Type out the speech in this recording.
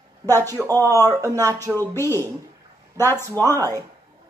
That you are a natural being. That's why.